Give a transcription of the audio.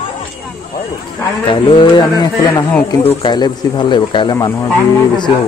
কাইলৈ আমি এইফালে নাহোঁ, কিন্তু কাইলৈ বেছি ভাল লাগিব, কাইলৈ মানুহৰ ভিৰ বেছি হ'ব।